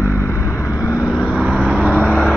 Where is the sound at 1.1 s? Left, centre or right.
Left.